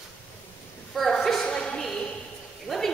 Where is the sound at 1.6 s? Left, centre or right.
Centre.